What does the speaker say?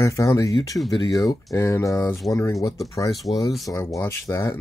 I found a YouTube video and I was wondering what the price was, so I watched that.